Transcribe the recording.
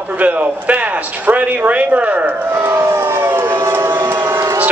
Fast Freddie Rahmer.